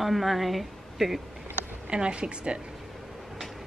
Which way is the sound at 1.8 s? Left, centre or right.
Right.